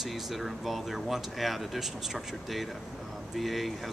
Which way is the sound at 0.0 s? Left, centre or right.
Centre.